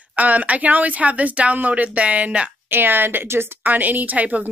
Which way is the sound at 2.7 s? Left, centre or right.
Right.